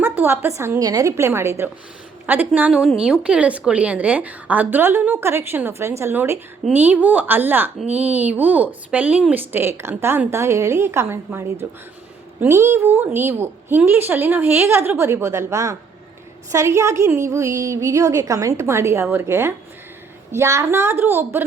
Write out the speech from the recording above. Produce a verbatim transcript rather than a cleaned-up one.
ಮತ್ತು ವಾಪಸ್ ಹಾಗೇನೆ ರಿಪ್ಲೈ ಮಾಡಿದರು. ಅದಕ್ಕೆ ನಾನು ನೀವು ಕೇಳಿಸ್ಕೊಳ್ಳಿ ಅಂದರೆ ಅದರಲ್ಲೂ ಕರೆಕ್ಷನ್ನು ಫ್ರೆಂಡ್ಸ್. ಅಲ್ಲಿ ನೋಡಿ, ನೀವು ಅಲ್ಲ ನೀವು, ಸ್ಪೆಲ್ಲಿಂಗ್ ಮಿಸ್ಟೇಕ್ ಅಂತ ಅಂತ ಹೇಳಿ ಕಮೆಂಟ್ ಮಾಡಿದರು. ನೀವು ನೀವು ಇಂಗ್ಲೀಷಲ್ಲಿ ನಾವು ಹೇಗಾದರೂ ಬರಿಬೋದಲ್ವಾ? ಸರಿಯಾಗಿ ನೀವು ಈ ವಿಡಿಯೋಗೆ ಕಮೆಂಟ್ ಮಾಡಿ ಅವ್ರಿಗೆ. ಯಾರನ್ನಾದರೂ ಒಬ್ಬರನ್ನ.